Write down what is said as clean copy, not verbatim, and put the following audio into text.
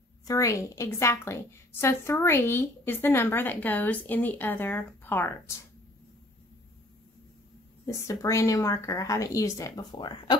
3, exactly. So 3 is the number that goes in the other part. This is a brand new marker. I haven't used it before.